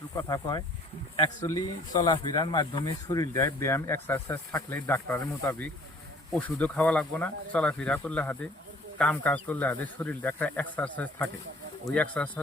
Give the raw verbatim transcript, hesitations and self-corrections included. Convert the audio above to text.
কথা কয়। অ্যাকচুয়ালি চলাফেরার মাধ্যমে শরীরটায় ব্যায়াম এক্সারসাইজ থাকলে ডাক্তারের মোতাবিক ওষুধও খাওয়া লাগবো না। চলাফেরা করলে হাতে, কাম কাজ করলে হাতে শরীরটা একটা এক্সারসাইজ থাকে, ওই এক্সারসাইজ।